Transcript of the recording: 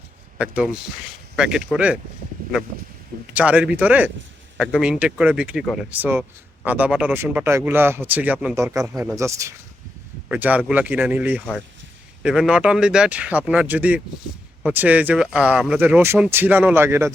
একদম প্যাকেট করে, মানে জারের ভিতরে একদম ইনটেক করে বিক্রি করে। সো আদা বাটা, রসুন বাটা এগুলা হচ্ছে কি আপনার দরকার হয় না, জাস্ট ওই জারগুলা কিনে নিলেই হয়। Even not only that, আপনার যদি হচ্ছে যে আমরা যে রসুন ছিলানো লাগে, এটা।